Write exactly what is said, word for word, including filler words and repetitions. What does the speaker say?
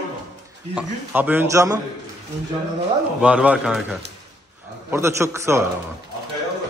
Bir gün. Abi ön camı? Ön camda da var mı? Var var kanka. Orada çok kısa var ama.